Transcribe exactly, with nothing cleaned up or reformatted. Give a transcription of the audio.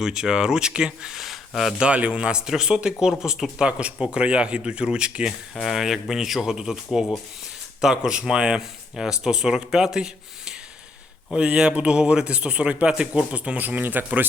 Йдуть ручки. Далі у нас трьохсотий корпус, тут також по краях йдуть ручки, якби нічого додатково. Також має сто сорок п'ятий. Ой, я буду говорити сто сорок п'ятий корпус, тому що мені так простіше.